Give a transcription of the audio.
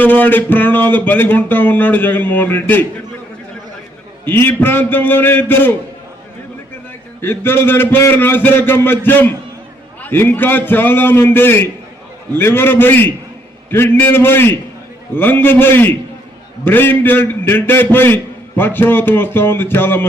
వాడి ప్రాణాలు బలిగొంటా ఉన్నాడు జగన్మోహన్ రెడ్డి. ఈ ప్రాంతంలోనే ఇద్దరు చనిపోయారు నాసిరకం మద్యం. ఇంకా చాలా మంది లివర్ పోయి, కిడ్నీలు పోయి, లంగ్ పోయి, బ్రెయిన్ డెడ్ అయిపోయి పక్షవాతం వస్తా ఉంది చాలా మంది.